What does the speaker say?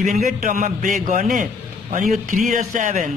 गिभेनकै टर्ममा break गर्ने। अनि यो 3 र 7।